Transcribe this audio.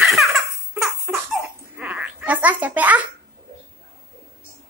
Gas ah, capek ah.